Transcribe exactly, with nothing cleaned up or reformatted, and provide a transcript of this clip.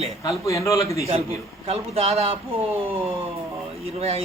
కలుపు ఎన్ని రోజులకి తీసారు కలుపు మీరు? కలుపు దాదాపు ఇరవై.